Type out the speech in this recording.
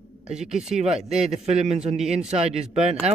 As you can see right there, the filaments on the inside is burnt out.